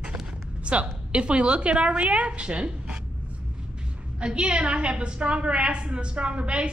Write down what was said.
So if we look at our reaction, again, I have the stronger acid and the stronger base.